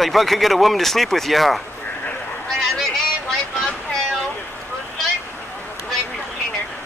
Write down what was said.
You probably could get a woman to sleep with you, huh? I have a white bobtail, blue shirt, red container.